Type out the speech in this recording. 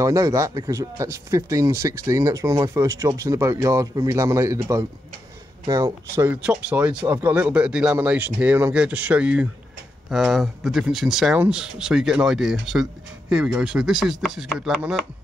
Now I know that because that's 15, 16, that's one of my first jobs in the boatyard when we laminated the boat. Now, so top sides, I've got a little bit of delamination here, and I'm going to just show you the difference in sounds so you get an idea. So here we go. So this is good laminate.